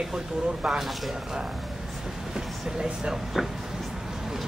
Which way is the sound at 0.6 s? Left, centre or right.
Centre.